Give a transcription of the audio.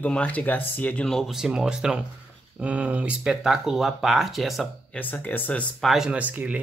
Do Marte Garcia, de novo, se mostram um espetáculo à parte. Essas páginas que